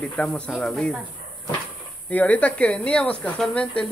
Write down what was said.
Invitamos a David. Y ahorita que veníamos casualmente, él